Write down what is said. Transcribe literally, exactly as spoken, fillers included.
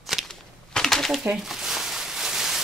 I was like, okay.